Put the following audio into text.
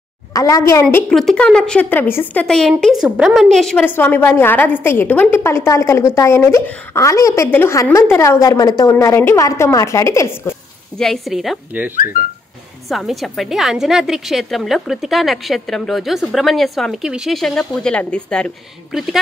అలాగే అండి, కృతికా నక్షత్ర విశిష్టత ఏంటి, సుబ్రహ్మణ్యేశ్వర స్వామి వారిని ఆరాధిస్తే ఎటువంటి ఫలితాలు కలుగుతాయనేది ఆలయ పెద్దలు హనుమంతరావు గారు మనతో ఉన్నారండి. వారితో మాట్లాడి తెలుసుకో. జై శ్రీరామ్. జై శ్రీరామ్. స్వామి చెప్పండి, అంజనాద్రి క్షేత్రంలో కృతికా నక్షత్రం రోజు సుబ్రహ్మణ్య స్వామికి విశేషంగా పూజలు అందిస్తారు. కృతికా